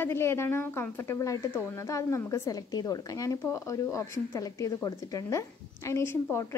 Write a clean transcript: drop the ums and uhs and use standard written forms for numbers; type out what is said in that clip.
അതിലേതാണോ comfortable ആയിട്ട് തോന്നുന്നത് അത് നമുക്ക് സെലക്ട് ചെയ്ത് കൊടുക്കാം. ഞാനിപ്പോൾ ഒരു ഓപ്ഷൻ സെലക്ട് ചെയ്ത് കൊടുത്തിട്ടുണ്ട്. അതിനുശേഷം.